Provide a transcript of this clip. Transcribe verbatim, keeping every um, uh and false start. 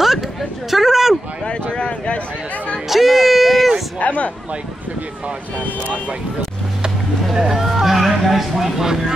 Look! Turn around! Right, turn around, guys. Cheese! Emma! Like trivia contest on like Yeah, that guy's twenty-four years.